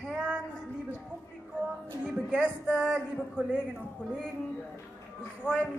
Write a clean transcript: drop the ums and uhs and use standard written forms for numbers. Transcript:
Herren, liebes Publikum, liebe Gäste, liebe Kolleginnen und Kollegen, ich freue mich.